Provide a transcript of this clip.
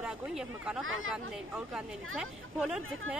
Նորագույն և մկանոտ օրգաններից է։ Բոլոր ձկները։